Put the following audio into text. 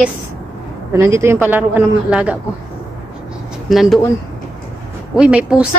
Yes. So, nandito yung palaruan ng mga alaga ko. Nandoon. Uy, may pusa.